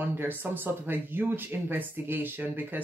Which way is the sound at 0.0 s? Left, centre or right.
Right.